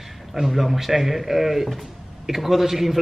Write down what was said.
En of ik dat mag zeggen. Ik heb gehoord dat je ging.